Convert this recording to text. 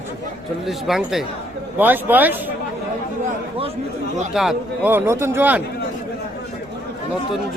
40 ভাঙতে। বয়স বয়স দু দাঁত। ও, নতুন জোয়ান, নতুন।